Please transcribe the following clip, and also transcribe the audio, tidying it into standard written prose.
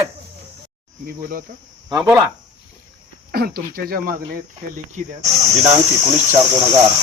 मी बोलू आता? हा, बोला. तुमच्या ज्या मागण्या आहेत त्या लेखी द्या. दिनांक 19/4/2000.